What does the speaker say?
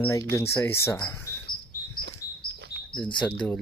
Like dun sa isa, dun sa dulo.